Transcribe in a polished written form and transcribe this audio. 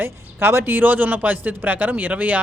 కాబట్టి ఈ రోజు ఉన్న పరిస్థితి ప్రకారం 26.